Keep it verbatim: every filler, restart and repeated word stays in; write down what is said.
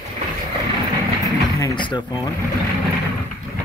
You can hang stuff on.